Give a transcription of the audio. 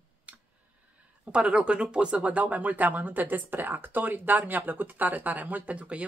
Îmi pare rău că nu pot să vă dau mai multe amănunte despre actori, dar mi-a plăcut tare, tare mult pentru că e